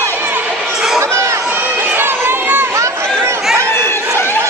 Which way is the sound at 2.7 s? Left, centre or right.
Right.